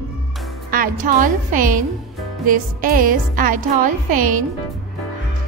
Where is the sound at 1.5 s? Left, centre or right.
Right.